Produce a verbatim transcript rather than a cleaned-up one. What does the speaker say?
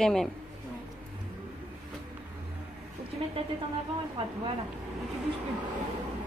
Même. Faut que tu mettes ta tête en avant à droite, voilà. Et tu bouges plus.